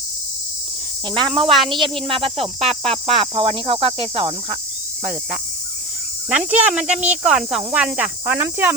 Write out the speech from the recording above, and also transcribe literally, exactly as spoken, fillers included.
เห็นไหมเมื่อวานนี้ยายพินมาผสมปาบปาบปาบพอวันนี้เขาก็เกสรค่ะเปิดละ น้ำเชื่อมมันจะมีก่อนสองวันจ้ะพอน้ำเชื่อม